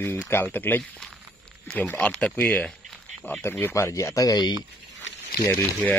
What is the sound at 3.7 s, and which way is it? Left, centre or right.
Speech, left.